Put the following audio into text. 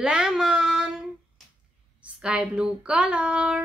Lemon, sky blue color.